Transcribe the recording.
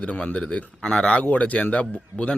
வந்துடுது. ஆனால் ராகுவோட சேர்ந்தா புதன்.